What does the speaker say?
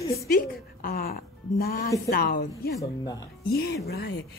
Speak na sound. Yeah. So na. Yeah, right.